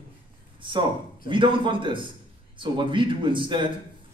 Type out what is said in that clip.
So, we don't want this. So what we do instead,